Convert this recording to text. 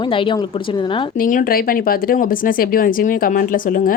இந்த ஐடியா உங்களுக்கு பிடிச்சிருந்ததுன்னா நீங்களும் ட்ரை பண்ணி பார்த்துட்டு உங்கள் பிஸ்னஸ் எப்படி வந்துச்சுன்னு கமெண்ட்டில் சொல்லுங்கள்.